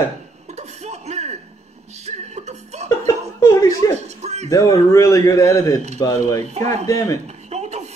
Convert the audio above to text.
What the fuck, man? Shit, what the fuck, yo? Holy shit. That was really good edited, by the way. God damn it. Yo, what the